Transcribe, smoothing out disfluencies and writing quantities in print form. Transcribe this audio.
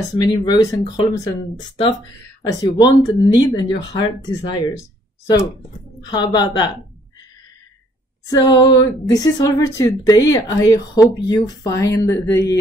As many rows and columns and stuff as you want, need, and your heart desires. So how about that? So this is all for today. I hope you find the